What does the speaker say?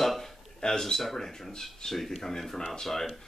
Up as a separate entrance, so you could come in from outside.